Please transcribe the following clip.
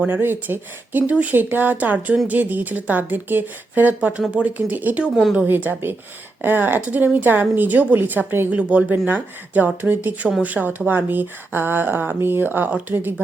রয়েছে, কিন্তু সেটা চারজন যে দিয়েছিল তাদেরকে ফেরত পাঠানোর পরে কিন্তু এটাও বন্ধ হয়ে যাবে। এতদিন আমি নিজেও বলেছি, আপনারা এগুলো বলবেন না যে অর্থনৈতিক সমস্যা অথবা আমি অর্থনৈতিক।